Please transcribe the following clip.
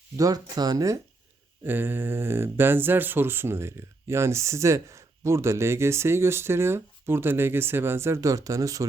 4 tane benzer sorusunu veriyor. Yani size burada LGS'yi gösteriyor. Burada LGS'ye benzer 4 tane soru.